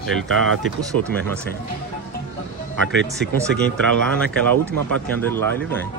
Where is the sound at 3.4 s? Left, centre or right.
Centre.